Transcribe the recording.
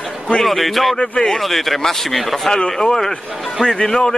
Quindi non è vero. Uno dei tre massimi profeti. Allora, quindi non